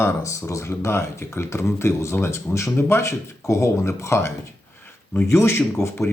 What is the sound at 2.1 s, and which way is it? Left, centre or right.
Speech, left.